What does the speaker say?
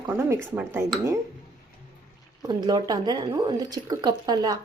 ಹಾಕ್ಕೊಂಡು ಮಿಕ್ಸ್ ಮಾಡ್ತಾಯಿದ್ದೀನಿ. ಒಂದು ಲೋಟ ಅಂದರೆ ನಾನು ಒಂದು ಚಿಕ್ಕ ಕಪ್ಪಲ್ಲಿ.